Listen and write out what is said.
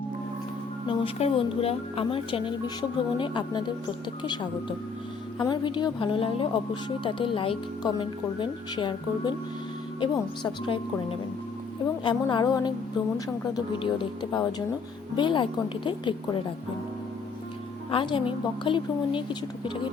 নমস্কার বন্ধুরা, আমার চ্যানেল বিশ্বভ্রমণে আপনাদের প্রত্যেককে স্বাগত। আমার ভিডিও ভালো লাগলে অবশ্যই তাতে লাইক, কমেন্ট করবেন, শেয়ার করবেন এবং সাবস্ক্রাইব করে নেবেন। এবং এমন আরও অনেক ভ্রমণ সংক্রান্ত ভিডিও দেখতে পাওয়ার জন্য বেল আইকনটিতে ক্লিক করে রাখবেন। আজ আমি বকখালি ভ্রমণ নিয়ে কিছু টুকিটাকি।